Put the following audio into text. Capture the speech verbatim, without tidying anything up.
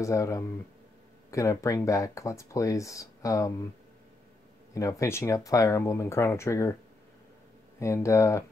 Out, I'm gonna bring back Let's Plays, um, you know, finishing up Fire Emblem and Chrono Trigger, and uh,